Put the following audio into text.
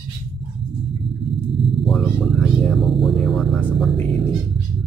Walaupun hanya mempunyai warna seperti ini.